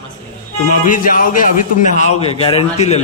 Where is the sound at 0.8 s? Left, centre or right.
Left.